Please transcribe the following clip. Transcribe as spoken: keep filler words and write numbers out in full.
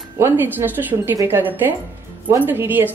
ಒಂದು ಇಂಚಿನಷ್ಟು ಶುಂಠಿ ಬೇಕಾಗುತ್ತೆ. ಒಂದು ಹಿಡಿಯಷ್ಟು.